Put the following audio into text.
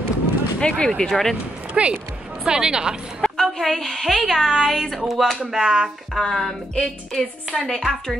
I agree with you, Jordan. Great. Signing off. Okay, hey guys, welcome back. It is Sunday afternoon.